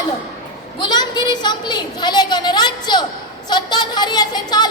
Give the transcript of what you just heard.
गुलामगिरी संपली, झाले गणराज्य. सत्ताधारी असे.